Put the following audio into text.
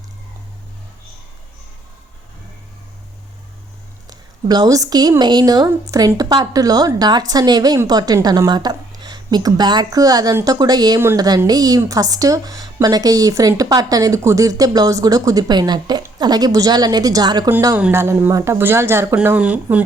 బ్లౌజ్కి main front పార్ట్లో dots అనేవి ఇంపార్టెంట్ అన్నమాట. మీకు బ్యాక్ అదంతా కూడా ఏముండదండి. ఈ ఫస్ట్ మనకి ఈ ఫ్రంట్ పార్ట్ అనేది కుదిరితే బ్లౌజ్ కూడా కుదిరిపోయినట్టే. అలాగే భుజాలు అనేది జారకుండా ఉండాలన్నమాట. భుజాలు జారకుండా ఉంటే.